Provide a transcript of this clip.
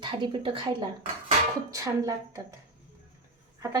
थालीपीठं खायला खूप छान लागतात. आता.